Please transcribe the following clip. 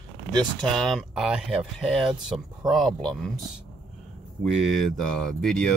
This time I have had some problems with video.